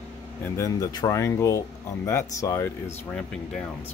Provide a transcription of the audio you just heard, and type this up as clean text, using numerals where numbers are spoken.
And then the triangle on that side is ramping down.